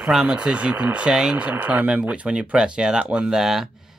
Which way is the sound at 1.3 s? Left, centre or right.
Right.